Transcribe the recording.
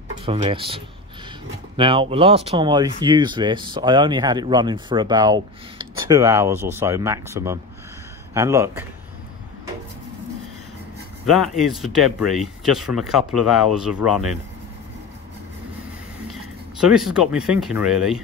From this. Now, the last time I used this, I only had it running for about 2 hours or so maximum. And look, that is the debris just from a couple of hours of running. So this has got me thinking, really.